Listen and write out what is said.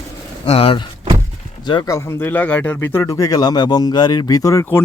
আর যাই হোক, আলহামদুলিল্লাহ গাড়িটার ভিতরে ঢুকে গেলাম এবং গাড়ির ভিতরের।